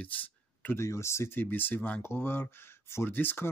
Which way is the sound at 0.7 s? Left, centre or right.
Left.